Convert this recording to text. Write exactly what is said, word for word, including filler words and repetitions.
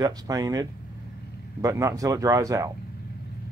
Steps painted, but not until it dries out.